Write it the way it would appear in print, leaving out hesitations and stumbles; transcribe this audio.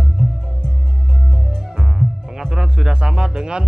Nah, pengaturan sudah sama dengan